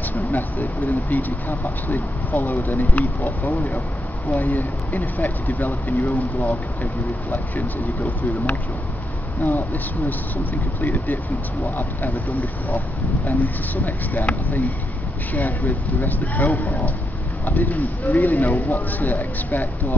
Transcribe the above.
Assessment method within the PGCAP actually followed an e-portfolio where you, in effect, you're developing your own blog of your reflections as you go through the module. Now, this was something completely different to what I'd ever done before, and to some extent, I think, shared with the rest of the cohort, I didn't really know what to expect or